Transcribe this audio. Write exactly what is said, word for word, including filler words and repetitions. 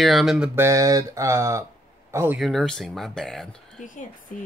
Here I'm in the bed. Uh, oh, you're nursing. My bad. You can't see.